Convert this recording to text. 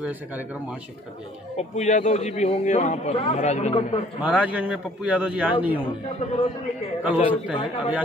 वजह से कार्यक्रम वहाँ शिफ्ट कर दिया गया है। पप्पू यादव जी भी होंगे वहाँ पर महाराजगंज में? महाराजगंज में पप्पू यादव जी आज नहीं होंगे, कल हो सकते हैं। अभी आज।